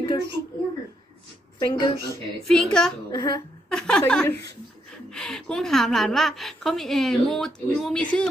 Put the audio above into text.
Fingers. Fingers. Finger. Fingers. กุ้งถามหลานว่าเขามีงูมีชื่อ